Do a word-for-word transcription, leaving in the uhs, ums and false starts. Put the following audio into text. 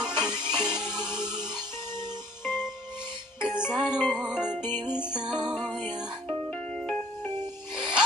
Okay. 'Cause I don't wanna be without you.